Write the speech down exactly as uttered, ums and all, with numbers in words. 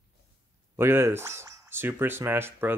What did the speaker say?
Look at this. Super Smash Bros.